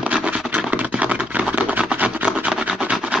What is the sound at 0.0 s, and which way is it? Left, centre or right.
Scratch, right.